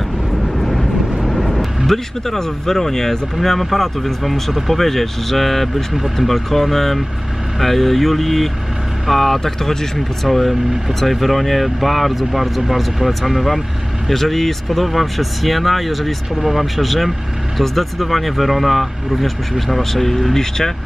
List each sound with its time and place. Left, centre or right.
0.6 s vehicle: centre
1.9 s speech: centre
20.3 s speech: centre